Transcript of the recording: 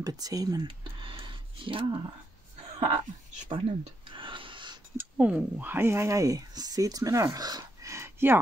Bezähmen. Ja, ha, spannend. Oh, hei, hei, hei, seht's mir nach. Ja.